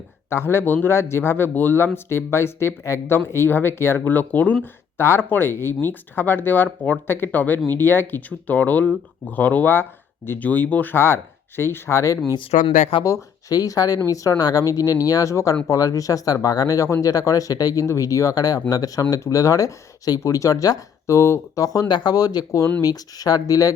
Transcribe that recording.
তাহলে বন্ধুরা, যেভাবে বললাম step by step একদম এইভাবে কেয়ারগুলো করুন। তারপরে এই মিক্সড খাবার দেওয়ার পর থেকে টবের মিডিয়ায় কিছু তরল ঘরোয়া যে জৈব সার, সেই সারের মিশ্রণ দেখাবো। সেই সারের মিশ্রণ আগামী দিনে নিয়ে আসবো, কারণ পলাশ বিশ্বাস তার বাগানে যখন যেটা করে সেটাই কিন্তু ভিডিও আকারে আপনাদের সামনে তুলে ধরে সেই পরিচর্যা। তো তখন দেখাবো যে কোন মিক্সড সার দিলে।